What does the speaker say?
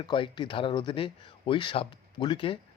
কয়েকটি ধারার অধীনে ওই সাপগুলিকে।